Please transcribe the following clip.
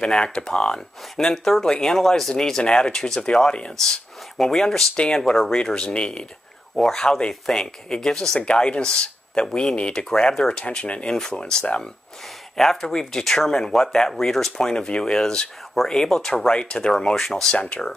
And act upon. And then thirdly, analyze the needs and attitudes of the audience. When we understand what our readers need or how they think, it gives us the guidance that we need to grab their attention and influence them. After we've determined what that reader's point of view is, we're able to write to their emotional center.